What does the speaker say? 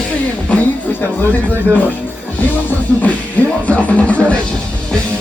Coś tam złożyć, coś dorośli. Nie mam czasu, nie mam czasu, muszę lecieć.